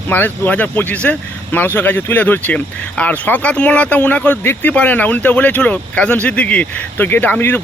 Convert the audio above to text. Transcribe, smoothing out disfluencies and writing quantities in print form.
মানে 2025-এ মানুষের কাছে তুলে ধরছে। আর শওকত মোল্লা তো ওনাকে দেখতে পারে না, উনি তো বলেছিল কাসেম সিদ্দিকি, তো গেট আমি যদি।